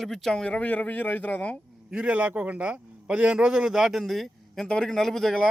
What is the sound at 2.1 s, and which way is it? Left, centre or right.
A man's voice, right.